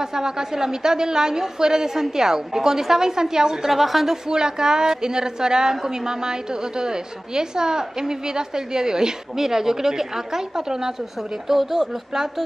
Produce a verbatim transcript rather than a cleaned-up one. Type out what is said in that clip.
Pasaba casi la mitad del año fuera de Santiago. Y cuando estaba en Santiago trabajando full acá en el restaurante con mi mamá y todo, todo eso. Y esa es mi vida hasta el día de hoy. Mira, yo creo que acá en Patronato, sobre todo, los platos.